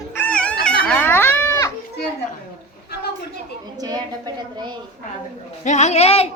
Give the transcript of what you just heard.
ఏ, ఆగు, ఏయ్.